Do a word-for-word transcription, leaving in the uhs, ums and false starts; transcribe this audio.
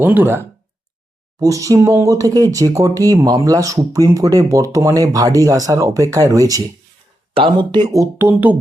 বন্ধুরা, পশ্চিমবঙ্গ থেকে যে কটি মামলা সুপ্রিম কোর্টে বর্তমানে ভার্ডিক্ট আসার অপেক্ষায় রয়েছে, তার মধ্যে অত্যন্ত।